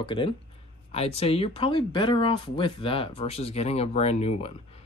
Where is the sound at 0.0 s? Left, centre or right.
Centre.